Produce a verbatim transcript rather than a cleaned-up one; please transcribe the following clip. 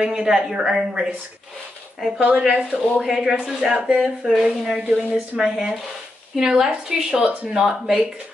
Doing it at your own risk. I apologize to all hairdressers out there for, you know, doing this to my hair. You know, life's too short to not make